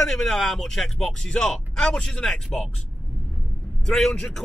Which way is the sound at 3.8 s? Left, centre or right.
Centre.